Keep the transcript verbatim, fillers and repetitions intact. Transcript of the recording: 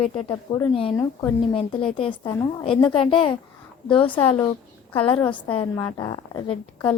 పెట్టేటప్పుడు నేను కొన్ని మెంతులు అయితే వేస్తాను, ఎందుకంటే దోశలు కలర్ వస్తాయన్నమాట, రెడ్ కలర్.